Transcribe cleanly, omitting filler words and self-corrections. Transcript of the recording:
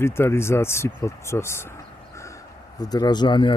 Rewitalizacji, podczas wdrażania.